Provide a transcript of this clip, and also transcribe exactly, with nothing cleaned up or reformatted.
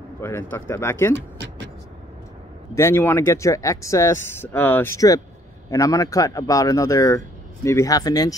Go ahead and tuck that back in. Then you wanna get your excess, uh, strip, and I'm gonna cut about another maybe half an inch.